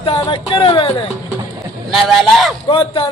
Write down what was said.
நக்கிற வேலை. என்ன வேலை? கோத்தா.